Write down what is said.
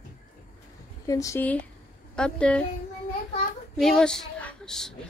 You can see up there, Vivo's house.